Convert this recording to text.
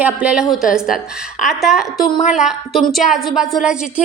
आपल्याला होत असतात. आता तुम्हाला तुमच्या आजूबाजूला जिथे